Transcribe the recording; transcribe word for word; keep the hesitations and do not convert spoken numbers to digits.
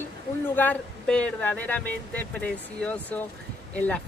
Un lugar verdaderamente precioso en la